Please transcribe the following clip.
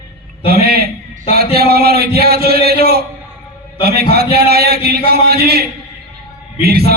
તમે તાત્યા મામાનો ઇતિહાસ જોઈ લેજો. તમે ખાદ્યા નાયક તિલકા માંઝી, બિરસા.